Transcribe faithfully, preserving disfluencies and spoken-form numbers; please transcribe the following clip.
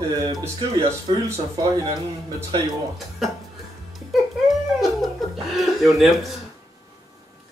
Øh, beskriv jeres følelser for hinanden med tre ord. Det er jo nemt.